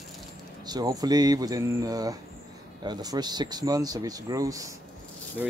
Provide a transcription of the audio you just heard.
So hopefully within the first 6 months of its growth, there